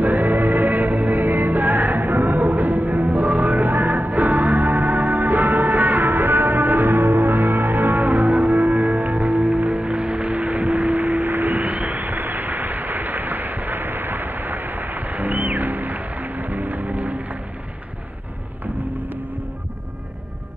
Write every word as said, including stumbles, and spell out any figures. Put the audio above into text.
Take me back home before I die.